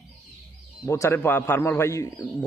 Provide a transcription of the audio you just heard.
बहुत सारे फार्मर भाई।